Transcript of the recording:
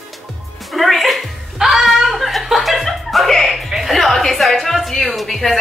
Maria. Okay. No, okay, so I chose you because